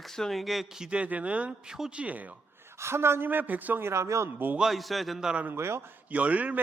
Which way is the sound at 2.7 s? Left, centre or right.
Right.